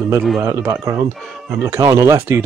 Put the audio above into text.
The middle there at the background. The car on the left, you